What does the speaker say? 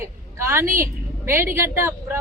కానీ మేడిగడ్డ